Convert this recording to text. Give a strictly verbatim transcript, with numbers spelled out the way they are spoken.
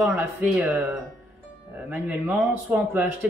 On l'a fait euh, euh, manuellement, soit on peut acheter.